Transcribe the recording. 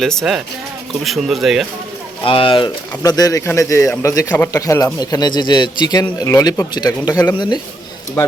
হ্যাঁ, খুবই সুন্দর জায়গা। আর আপনাদের এখানে যে আমরা যে খাবারটা খাইলাম, এখানে যে যে চিকেন ললিপপ যেটা, কোনটা খাইলাম জানি?